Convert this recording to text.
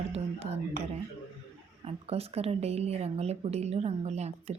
ಅಂತ ಅಂತಾರೆ. ಅದಕ್ಕೋಸ್ಕರ ಡೈಲಿ ರಂಗೋಲಿ ಪುಡಿಲೂ ರಂಗೋಲಿ ಹಾಕ್ತಿರ್ತೀನಿ.